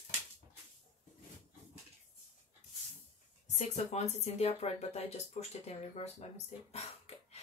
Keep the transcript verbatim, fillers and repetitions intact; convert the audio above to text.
Six of Wands, it's in the upright, but I just pushed it in reverse by mistake. Okay.